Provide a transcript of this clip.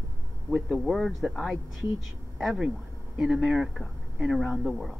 With the words that I teach everyone in America and around the world.